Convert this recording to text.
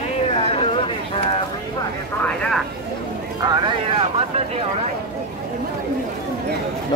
Giữ gìn ví và điện thoại nhá. Ở đây là mất rất nhiều đấy.